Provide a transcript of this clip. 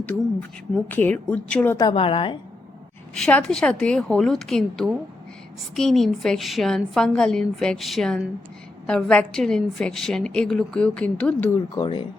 মুখের উজ্জ্বলতা বাড়ায়। সাথে সাথে হলুদ কিন্তু skin infection, fungal infection, তার ব্যাকটেরিয়াল ইনফেকশন এগুলোকেও কিন্তু দূর করে।